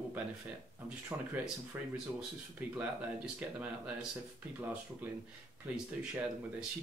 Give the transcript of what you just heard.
Will benefit. I'm just trying to create some free resources for people out there, just get them out there. So if people are struggling, please do share them with us. You